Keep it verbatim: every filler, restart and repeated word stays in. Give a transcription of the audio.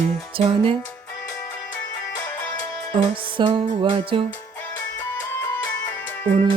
전에 어서 와줘. 오늘.